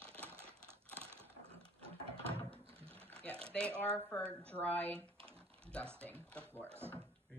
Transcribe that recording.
Yeah, they are for dry dusting the floors.